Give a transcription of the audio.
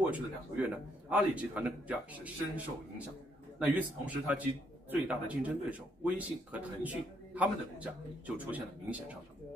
过去的2个月呢，阿里集团的股价是深受影响。那与此同时，它其最大的竞争对手微信和腾讯，他们的股价就出现了明显上涨。